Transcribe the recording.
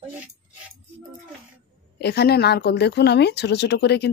এখানে নারকল দেখুন আমি ছোট ছোট করে কিন্তু।